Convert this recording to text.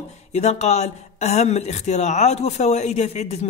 إذا قال أهم الاختراعات وفوائدها في عدة.